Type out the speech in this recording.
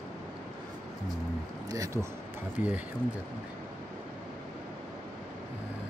얘도 바비의 형제네.